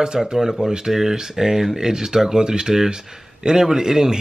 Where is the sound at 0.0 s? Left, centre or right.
Right.